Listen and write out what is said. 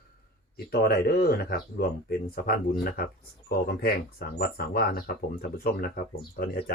ติดต่อได้เด้อนะครับรวมเป็นสะพานบุญนะครับก่อกำแพงสร้างวัดสร้างว่านะครับ ผมท่านผู้ชมนะครับ ผมตอนนี้อาจารย์